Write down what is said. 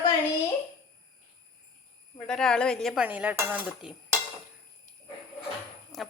പണി ഇവിടെ ഒരാൾ വലിയ പണിയിലാട്ടോ നന്ദുട്ടി.